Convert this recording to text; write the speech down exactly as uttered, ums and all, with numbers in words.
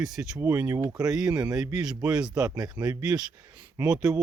Тисяч воїнів України, найбільш боєздатних, найбільш мотивованих.